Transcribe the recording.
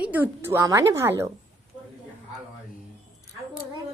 দুত্তু আমার ভালো।